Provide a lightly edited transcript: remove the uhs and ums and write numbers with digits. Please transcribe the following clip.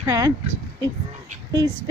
Trent. He's